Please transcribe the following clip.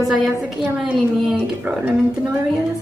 O sea, ya sé que ya me delineé y que probablemente no debería de hacer.